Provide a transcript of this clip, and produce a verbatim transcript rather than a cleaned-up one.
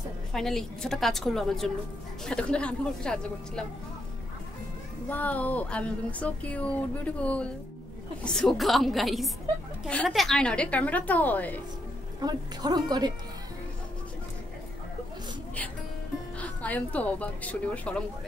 Finally কিছুটা কাজ করলো আমার জন্য। এতক্ষণ ধরে আমি ওকে সাহায্য করছিলাম। Wow, I am looking so cute, beautiful, so calm guys. ক্যামেরাতে আয় না রে, ক্যামেরাতে হয় আমার শরম করে। I am তো অবাক শুনে, ওর শরম করে।